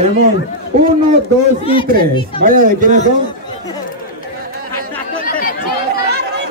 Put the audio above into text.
Tenemos 1, 2 y 3. Vaya de quiénes son.